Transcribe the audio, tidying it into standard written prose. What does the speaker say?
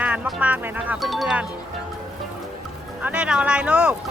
านมาก ๆ เลยนะคะเพื่อนๆ เอาเน็ตเอาอะไรลูก